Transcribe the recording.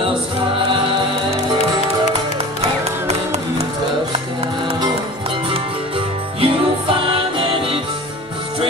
High. And when you touch down, you'll find that it's